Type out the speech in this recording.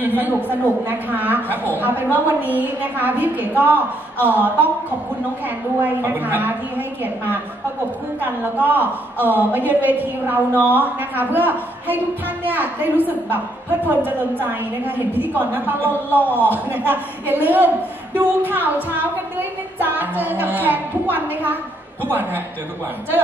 สนุกสนุกนะคะ ครับผม เอาเป็นว่าวันนี้นะคะพี่เก๋ก็ต้องขอบคุณน้องแคนด้วยนะคะ ขอบคุณครับ ที่ให้เกียรติมาประกบคู่กันแล้วก็มาเยือนเวทีเราเนาะนะคะ เพื่อให้ทุกท่านเนี่ยได้รู้สึกแบบเพลิดเพลินเจริญใจนะคะ เห็นพิธีกรหน้าตาหล่อๆนะคะอย่าลืมดูข่าวเช้ากันด้วยนะจ๊ะเจอกับแคนทุกวันไหมคะ ทุกวันฮะเจอทุกวัน เจอ